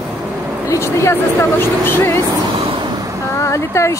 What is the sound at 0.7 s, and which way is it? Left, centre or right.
Speech, left.